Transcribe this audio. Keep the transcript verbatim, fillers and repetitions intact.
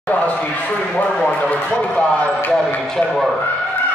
The Huskies shooting one and one, number twenty-five, Gabby Chenworth.